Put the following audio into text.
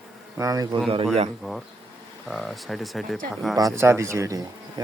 রানী কবুতর ইয়া। ঘর সাইডে সাইডে ফাঁকা আছে, বাচ্চা দিছে এটি।